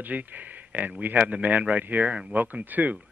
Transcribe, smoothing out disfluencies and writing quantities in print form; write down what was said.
And we have the man right here, and welcome to